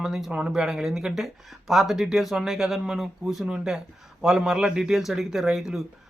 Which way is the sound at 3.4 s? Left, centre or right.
Centre.